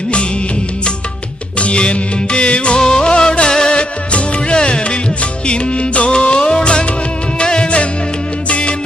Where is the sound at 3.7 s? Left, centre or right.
Left.